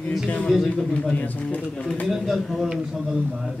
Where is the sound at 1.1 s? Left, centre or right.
Left.